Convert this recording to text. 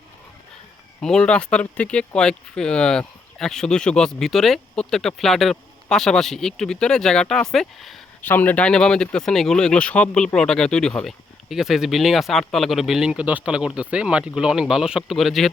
মূল রাস্তার থেকে কয়েক 100-200 গজ ভিতরে প্রত্যেকটা ফ্ল্যাটের পাশাপাশি একটু ভিতরে জায়গাটা আছে। সামনে ডাইনে বামে দেখতেছেন এগুলো এগুলো সবগুলো প্লট আকারে তৈরি হবে, ঠিক আছে। এই যে বিল্ডিং আছে 8তলা করে, বিল্ডিংকে 10তলা করতেছে। মাটিগুলো অনেক ভালো শক্ত করে, যেহেতু।